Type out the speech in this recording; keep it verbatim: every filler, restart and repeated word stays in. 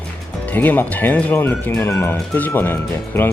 되게 막 자연스러운 느낌으로 막 끄집어내는데 그런.